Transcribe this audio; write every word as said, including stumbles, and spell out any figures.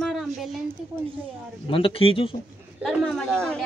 मन तो खींचू सु। मामा जी।